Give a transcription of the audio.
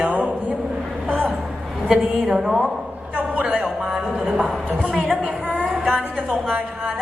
ยว ทิพย์ เออ จะดีเหรอน้อง เจ้าพูดอะไรออกมารู้ตัวหรือเปล่า ทำไมแล้วเบคะ การที่จะทรงอาชา